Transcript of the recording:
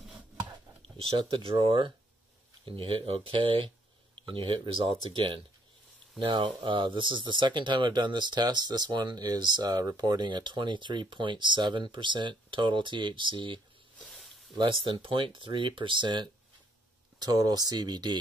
You shut the drawer, and you hit OK, and you hit results again. Now, this is the second time I've done this test. This one is reporting a 23.7% total THC, less than 0.3% total CBD.